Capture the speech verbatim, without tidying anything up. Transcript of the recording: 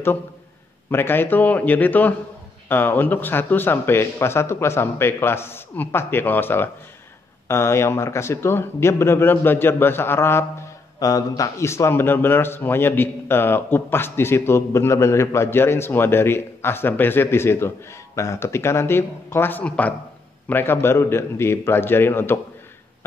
Untuk mereka itu jadi tuh uh, untuk satu sampai kelas satu kelas sampai kelas empat ya kalau nggak salah. Uh, yang markas itu dia benar-benar belajar bahasa Arab, uh, tentang Islam, benar-benar semuanya dikupas uh, di situ, benar-benar dipelajarin semua dari A sampai Z di situ. Nah, ketika nanti kelas empat mereka baru dipelajarin untuk